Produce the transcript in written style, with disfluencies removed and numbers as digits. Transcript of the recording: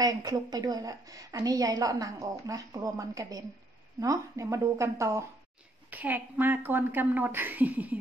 ป้งคลุกไปด้วยแล้ว อันนี้ยายเลาะหนังออกนะ กลัวมันกระเด็นเนาะเดี๋ยวมาดูกันต่อ แขกมาก่อนกำหนด